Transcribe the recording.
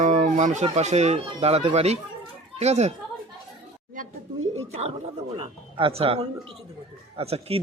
মানুষের পাশে দাঁড়াতে পারি, ঠিক আছে? একটা তুই এই চাল বাটা দেবো না। আচ্ছা। অন্য কিছু দেবো। আচ্ছা, কি?